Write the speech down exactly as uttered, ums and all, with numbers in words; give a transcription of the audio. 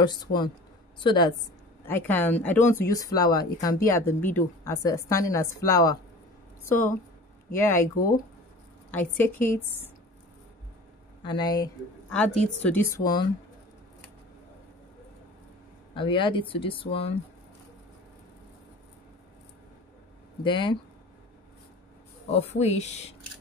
First one, so that I can, I don't want to use flower, it can be at the middle as a standing as flower. So here I go, I take it and I add it to this one, I will add it to this one, then of which.